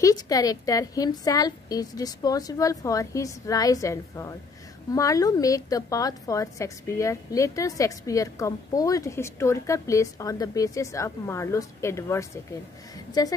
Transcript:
His character himself is responsible for his rise and fall. Marlowe make the path for Shakespeare. Later Shakespeare composed historical plays on the basis of Marlowe's Edward II. जैसा।